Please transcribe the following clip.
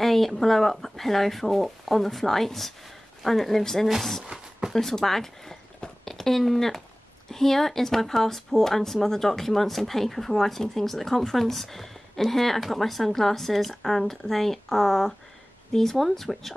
A blow-up pillow for on the flight, and it lives in this little bag. In here is my passport and some other documents and paper for writing things at the conference. In here I've got my sunglasses, and they are these ones, which